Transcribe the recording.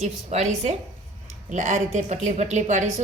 Chips પાડી છે, એટલે આ રીતે પતલી પતલી પાડીશું.